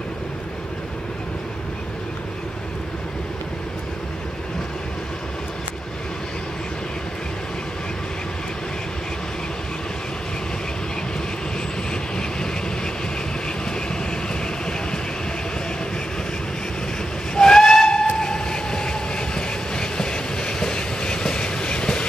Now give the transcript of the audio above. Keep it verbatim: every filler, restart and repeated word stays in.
(no speech)